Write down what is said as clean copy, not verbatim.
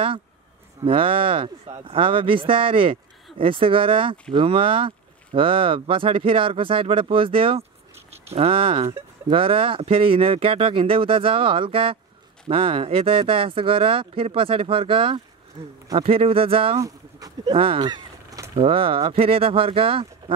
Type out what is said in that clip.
अब बिस्तारै यस्तो गर, घुम। हो, पछाडि फेरि अर्को साइडबाट पोज देऊ। गर, फेरि हिँडेर क्याटवाक हिँड्दै उता जाऊ हल्का। यता यता यस्तो गर, फेरि पछाडि फर्क, फेरि उता जाऊ। हो, फेरि यता फर्क।